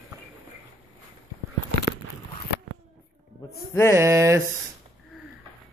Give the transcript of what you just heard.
What's this?